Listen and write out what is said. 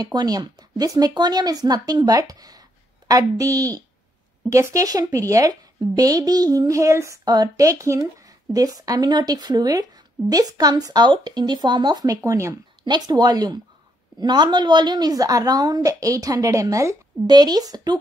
Meconium. This meconium is nothing but at the gestation period, baby inhales or take in this amniotic fluid. This comes out in the form of meconium. Next, volume. Normal volume is around 800 ml. There is two